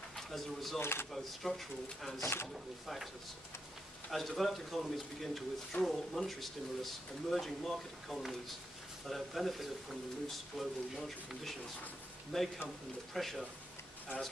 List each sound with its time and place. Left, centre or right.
0.1 s speech: centre
0.7 s speech: left
1.1 s speech: centre
2.1 s speech: left
4.1 s speech: centre